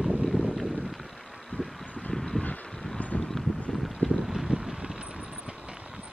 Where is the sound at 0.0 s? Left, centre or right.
Centre.